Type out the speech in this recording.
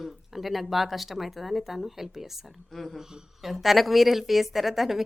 అంటే నాకు బాగా కష్టం అవుతుందని తను హెల్ప్ చేస్తాడు. తనకు మీరు హెల్ప్ చేస్తారా? తను?